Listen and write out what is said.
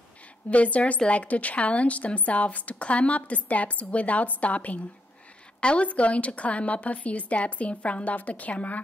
Visitors like to challenge themselves to climb up the steps without stopping. I was going to climb up a few steps in front of the camera.